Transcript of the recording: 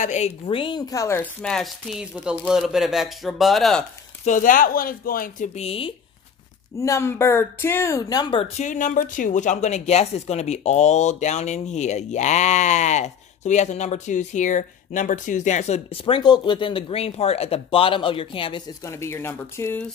A green color smashed peas with a little bit of extra butter. So that one is going to be number two, number two, number two, which I'm going to guess is going to be all down in here. Yes. So we have some number twos here, number twos there. So sprinkled within the green part at the bottom of your canvas is going to be your number twos.